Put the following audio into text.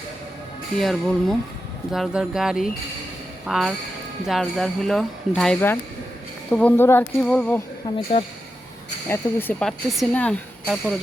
কি আর বলবো, যার যার গাড়ি পার্ক, যার যার হলো ড্রাইভার। তো বন্ধুরা আর কি বলবো, আমি তো আর এত কিছু পারতেছি না, তারপরে।